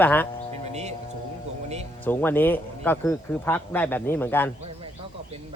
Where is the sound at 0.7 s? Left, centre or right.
Right.